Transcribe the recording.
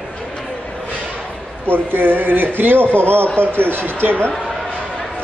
Porque el escriba formaba parte del sistema.